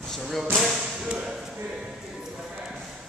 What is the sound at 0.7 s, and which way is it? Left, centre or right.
Speech, centre.